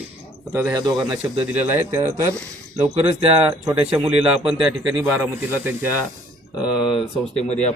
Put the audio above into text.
आता ह्या दोघांना शब्द दिलेला आहे. तर लवकरच त्या छोट्याशा मुलीला आपण त्या ठिकाणी बारामतीला त्यांच्या संस्थेमध्ये.